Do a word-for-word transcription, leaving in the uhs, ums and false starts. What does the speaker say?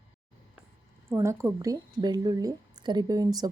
ಒಣ ಕೊಬ್ಬರಿ, ಬೆಳ್ಳುಳ್ಳಿ, ಕರಿಬೇವಿನ ಸೊಪ್ಪು.